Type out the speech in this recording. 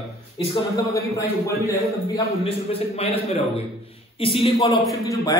इसका मतलब अगर ये प्राइस ऊपर भी जाएगा तब भी आप 19 रुपए से माइनस में रहोगे। इसीलिए कॉल ऑप्शन की जो बाय